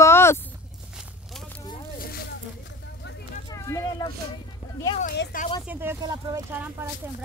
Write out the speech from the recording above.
Vos. Miren lo que, viejo, esta agua siento yo que la aprovecharán para sembrar.